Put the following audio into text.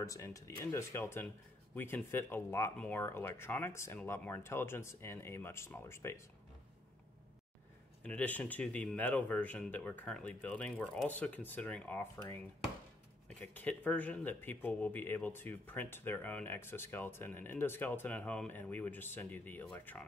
Into the endoskeleton, we can fit a lot more electronics and a lot more intelligence in a much smaller space. In addition to the metal version that we're currently building, we're also considering offering like a kit version that people will be able to print their own exoskeleton and endoskeleton at home, and we would just send you the electronics.